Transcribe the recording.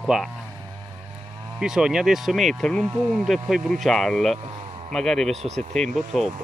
Qua bisogna adesso metterlo in un punto e poi bruciarlo, magari verso settembre, ottobre.